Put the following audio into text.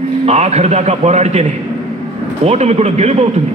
ఆఖరి దాకా పోరాడితేనే ఓటమి కూడా గెలుపవుతుంది.